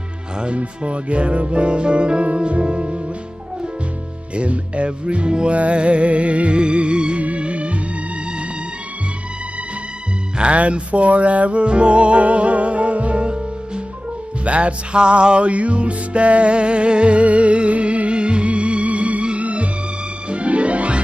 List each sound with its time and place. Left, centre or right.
0.6 s music: right
4.4 s music: right
10.5 s music: right
14.4 s music: right
15.0 s music: right